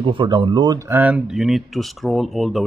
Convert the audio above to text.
Go for download, and you need to scroll all the way.